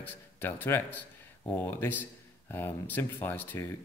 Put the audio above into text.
x delta x, or this simplifies to